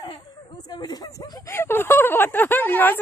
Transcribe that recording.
उसका वीडियो। वो तो।